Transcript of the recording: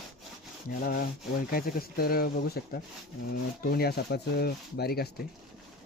याला ओळखायचं कसं तर बघू शकता, तोंड या सापाचं बारीक असते.